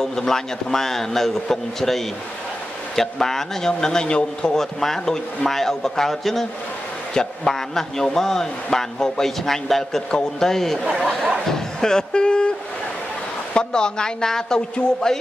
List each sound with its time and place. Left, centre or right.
0.0 s a man's voice: centre
10.8 s speech: right
11.4 s speech: centre